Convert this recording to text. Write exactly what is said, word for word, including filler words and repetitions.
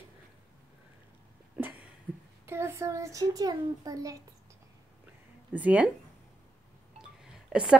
ترى صورت انت أنا طلعتك. زين.